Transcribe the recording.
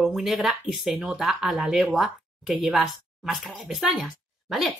Muy negra y se nota a la legua que llevas máscara de pestañas, ¿vale?